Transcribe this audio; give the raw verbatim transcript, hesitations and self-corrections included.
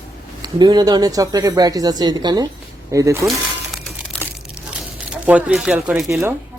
বিভিন্ন ধরনের চকলেটের ভ্যারাইটিস আছে এখানে। এই দেখুন, পঁয়ত্রিশ রিয়াল করে কিলো।